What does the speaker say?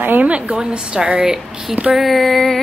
I'm going to start Keeper.